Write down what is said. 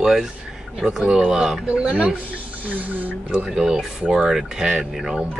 Was. Look a little, The limo? Look like a little 4 out of 10, you know.